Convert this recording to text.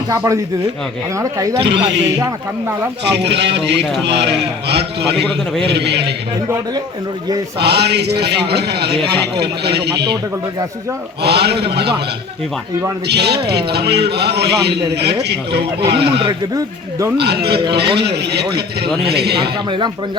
சாப்பாடு தீர்த்தது. அதனால கைதான் ஆனால் கண்ணாலாம் பாகும். பள்ளிக்கூடத்தின் பெயர் என்ன? என்னோட ஜேஎஸ்ஆர். மற்ற ஓட்டங்கள் இருக்கு அசிசா இவான். இவான். இவான் இருக்குது, இருக்குது. அது இன்னும் ஒன்று இருக்குது, தொன் ரொனி. ரொனியில. எல்லாம்.